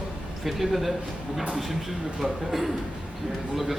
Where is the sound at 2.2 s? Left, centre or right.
Centre.